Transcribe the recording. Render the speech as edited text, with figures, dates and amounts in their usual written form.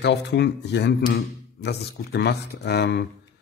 Drauf tun. Hier hinten, das ist gut gemacht.